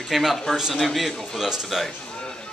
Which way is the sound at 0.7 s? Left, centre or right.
Centre.